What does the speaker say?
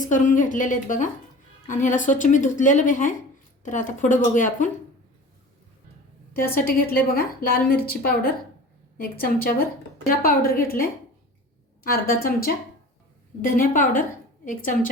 करून घेतलेले आहेत बघा आणि ह्याला स्वच्छ मी धुतलेलं बी आहे. तर आता पुढं बघूया आपण. त्यासाठी घेतले बघा लाल मिरची पावडर 1 चमच्याभर, जिरा पावडर घेतले अर्धा चमचा, धन्या पावडर 1 चमचा.